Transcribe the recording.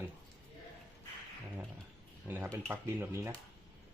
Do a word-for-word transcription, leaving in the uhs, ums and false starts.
อ่านี่นะครับเป็นปลั๊กดินแบบนี้นะ